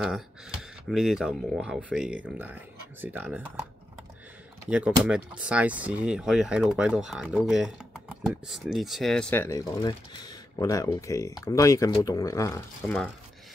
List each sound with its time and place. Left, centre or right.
0.0 s speech: centre
4.6 s speech: centre
12.8 s speech: centre